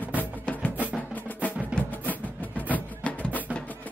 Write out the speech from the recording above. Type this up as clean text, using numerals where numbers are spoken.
(no speech)